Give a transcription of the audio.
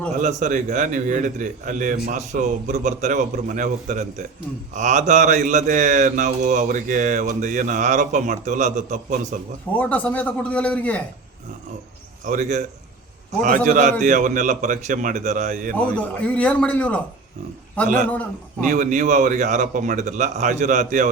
ಅಲ್ಲ ಸರ್, ಈಗ ನೀವು ಹೇಳಿದ್ರಿ ಅಲ್ಲಿ ಮಾಸ್ಟ್ರು ಒಬ್ಬರು ಬರ್ತಾರೆ, ಒಬ್ಬರು ಮನೆ ಹೋಗ್ತಾರೆ ಅಂತೆ. ಆಧಾರ ಇಲ್ಲದೆ ನಾವು ಅವರಿಗೆ ಒಂದು ಏನು ಆರೋಪ ಮಾಡ್ತೀವಲ್ಲ, ಅದು ತಪ್ಪು ಅನ್ಸಲ್ವಾ? ಫೋಟೋ ಸಮೇತ ಕೊಟ್ಟಿದ್ವಲ್ಲ ಇವರಿಗೆ. ಅವರಿಗೆ ಹಾಜರಾತಿ ಅವನ್ನೆಲ್ಲ ಪರೀಕ್ಷೆ ಮಾಡಿದಾರ ಏನು? ಹೌದು, ಇವ್ರು ಏನು ಮಾಡಿಲ್ಲ ಇವರು. ಅಲ್ಲ, ನೋಡ. ನೀವು ಅವರಿಗೆ ಆರೋಪ ಮಾಡಿದ್ರಲ್ಲ, ಹಾಜರಾತಿ.